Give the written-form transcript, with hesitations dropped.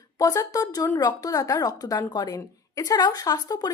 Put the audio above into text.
75 জন রক্তদাতা রক্তদান করেন। এছাড়াও স্বাস্থ্য।